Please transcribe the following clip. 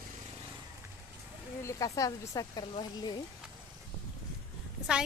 ಇಲ್ಲಿ ಕಸ ಅದು ಬಿಸಾಕ್ತಾರಲ್ವ ಅಲ್ಲಿ.